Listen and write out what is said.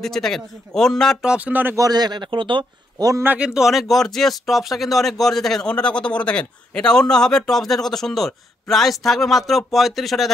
দিচ্ছি। দেখেন ওড়না টপস কিন্তু অনেক গর্জিয়াস, একটা খোলো তো, ওড়না কিন্তু অনেক গর্জিয়াস, টপসটা কিন্তু অনেক গর্জিয়াস। দেখেন ওড়নাটা কত বড়, দেখেন এটা ওড়না হবে, টপস দেখেন কত সুন্দর। প্রাইস থাকবে মাত্র 3500 টাকা।